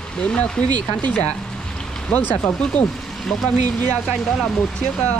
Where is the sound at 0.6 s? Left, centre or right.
Left.